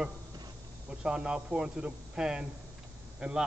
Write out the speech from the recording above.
Which I'll now pour into the pan and lock.